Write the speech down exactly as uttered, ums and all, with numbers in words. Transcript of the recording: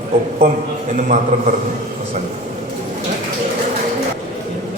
ഒപ്പം എന്ന് മാത്രം പറഞ്ഞ് അവസാനിപ്പിക്കുന്നു.